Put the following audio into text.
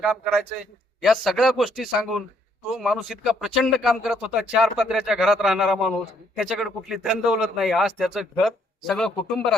काम करायचंय, या सगळ्या गोष्टी सांगून तो माणूस इतका प्रचंड काम करत होता. चार पत्र्याच्या घरात राहणारा माणूस, त्याच्याकडे कुठली धन दौलत नाही. आज त्याचं घर, सगळं कुटुंब.